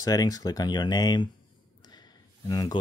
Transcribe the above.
Settings, click on your name, and then go